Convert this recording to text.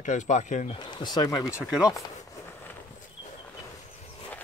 It goes back in the same way we took it off.